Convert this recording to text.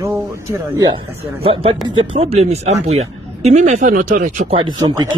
Ndotevera. But the problem is, ambuya, imi maifanira kutaura chokwadi from beginning.